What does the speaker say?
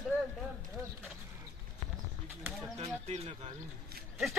चक्कर में तेल न खा।